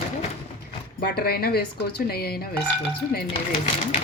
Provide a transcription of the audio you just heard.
Butter అయినా వేసుకోవచ్చు, నెయ్యి అయినా వేసుకోవచ్చు. నేను నెయ్యి వేసాను.